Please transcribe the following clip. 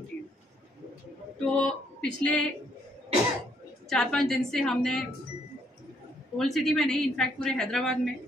तो पिछले 4-5 दिन से हमने ओल्ड सिटी में नहीं, इनफैक्ट पूरे हैदराबाद में।